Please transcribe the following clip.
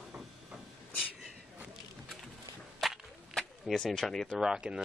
I'm guessing you're trying to get the rock in the